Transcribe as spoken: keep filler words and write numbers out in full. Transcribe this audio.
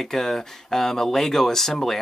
a, um, a Lego assembly.